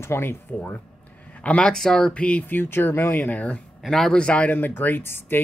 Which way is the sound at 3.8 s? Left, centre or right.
Centre.